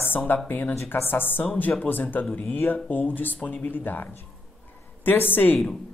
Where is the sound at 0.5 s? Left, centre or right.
Left.